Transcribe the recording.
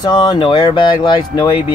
on, no airbag lights, no